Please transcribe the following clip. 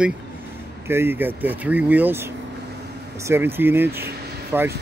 Okay, you got three wheels, a 17-inch, 5.